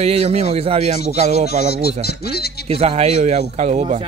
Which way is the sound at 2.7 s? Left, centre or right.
Right.